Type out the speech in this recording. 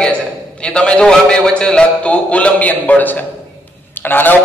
છે એ તમે જો, આ બે વચ્ચે લાગતું કુલંબિયન બળ છે અને આના.